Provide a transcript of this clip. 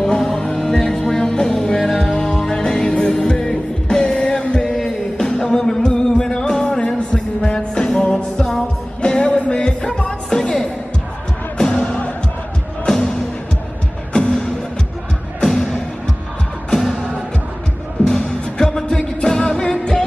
Next we're moving on and he's with me, yeah, me. And we'll be moving on and singing that same old song, yeah, with me. Come on, sing it. So come and take your time and